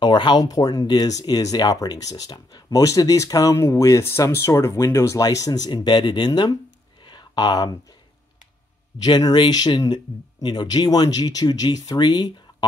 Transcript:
or how important it is, is the operating system. Most of these come with some sort of Windows license embedded in them. Generation, G1, G2, G3.